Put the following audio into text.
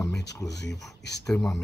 Exclusivo, extremamente.